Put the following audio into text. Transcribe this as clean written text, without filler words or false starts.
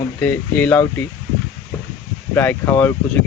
মধ্যে এই লাউটি প্রায় খাওয়ার উপযোগী।